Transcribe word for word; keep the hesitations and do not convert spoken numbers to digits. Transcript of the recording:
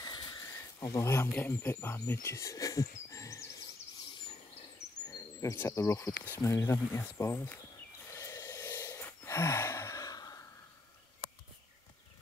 Although I am getting bit by midges. Got to take the rough with the smooth, haven't you, I suppose?